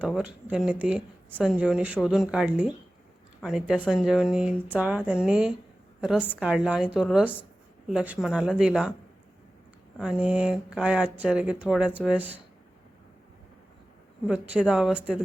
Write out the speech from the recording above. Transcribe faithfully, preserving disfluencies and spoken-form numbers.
त्यांनी ती संजीवनी शोधून काढली आणि त्या संजीवनीचा त्यांनी रस काढला आणि तो रस लक्ष्मणाला दिला. आणि काय आश्चर्य की थोड्याच वेळेस मूर्छित अवस्थेत.